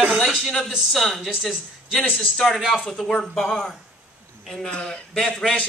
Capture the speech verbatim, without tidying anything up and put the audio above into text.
Revelation of the Son, just as Genesis started off with the word bar, and uh, Beth Resh.